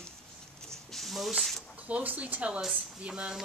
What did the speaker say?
Most closely tell us the amount of